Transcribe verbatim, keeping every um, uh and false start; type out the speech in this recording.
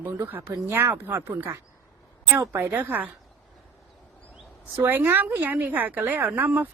เบิ่งดูค่ะเพิ่นยาวไปฮอดพุ่นค่ะ แอวไปเด้อค่ะ สวยงามคืออย่างนี้ค่ะ ก็เลยเอานำมา